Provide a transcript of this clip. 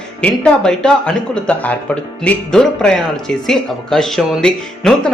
ఇంటా బయట అనుకూలత ఏర్పడుతుంది. దూర ప్రయాణాలు చేసే అవకాశం ఉంది. నూతన